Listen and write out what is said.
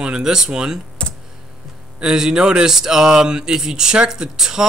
One and this one. And as you noticed, if you check the top